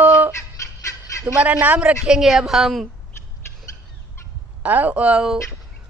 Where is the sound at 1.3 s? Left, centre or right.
Right.